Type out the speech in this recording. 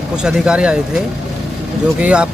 कुछ अधिकारी आए थे जो कि आप।